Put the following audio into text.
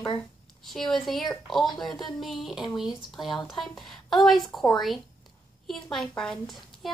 She was a year older than me, and we used to play all the time. Otherwise, Corey. He's my friend. Yeah.